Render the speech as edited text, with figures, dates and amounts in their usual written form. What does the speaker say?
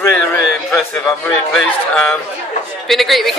Really, really impressive. I'm really pleased. Been a great weekend.